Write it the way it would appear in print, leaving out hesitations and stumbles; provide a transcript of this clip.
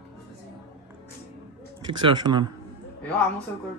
O que que você acha, Nana? Eu amo seu corpo.